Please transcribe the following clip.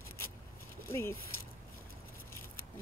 Leaf.